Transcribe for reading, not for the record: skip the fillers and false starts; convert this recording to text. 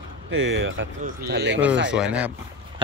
เออครับ เออสวยนะครับ